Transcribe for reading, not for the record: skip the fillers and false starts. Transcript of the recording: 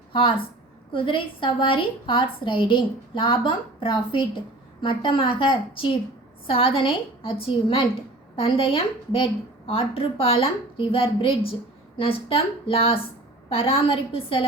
Hours. குதிரை சவாரி horse riding. லாபம் ப்ராஃபிட். மட்டமாக சீப். சாதனை அச்சீவ்மெண்ட். பந்தயம் பெட். ஆற்றுப்பாலம் ரிவர் பிரிட்ஜ். நஷ்டம் லாஸ். பராமரிப்பு செலவு.